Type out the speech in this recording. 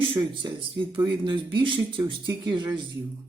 Відповідно, збільшується у стільки ж разів.